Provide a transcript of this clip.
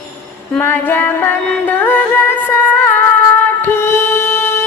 माझ्या बंधुगासाठी.